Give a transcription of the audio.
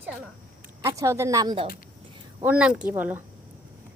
আচ্ছা, ওদের নাম দাও। ওর নাম কি বলো?